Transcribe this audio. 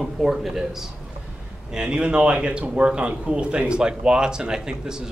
Important it is. And even though I get to work on cool things like Watson, I think this is